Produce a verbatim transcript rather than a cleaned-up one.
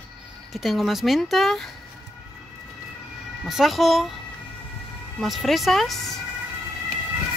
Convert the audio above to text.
Aquí tengo más menta, más ajo, más fresas.